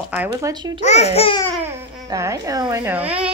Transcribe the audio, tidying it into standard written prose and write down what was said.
I would let you do it. I know, I know.